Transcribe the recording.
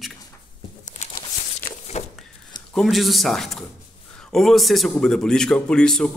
Como diz o Sartre, ou você se ocupa da política ou a política se ocupa.